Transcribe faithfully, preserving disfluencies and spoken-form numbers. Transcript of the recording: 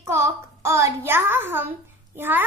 Kock. और यहाँ हम यहाँ।